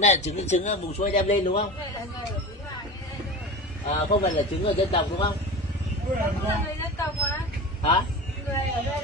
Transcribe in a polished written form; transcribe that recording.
Này trứng ở vùng xuôi đem lên đúng không? À, không phải là trứng ở dân tộc đúng không? Người dân tộc mà. Hả? Người ở đây.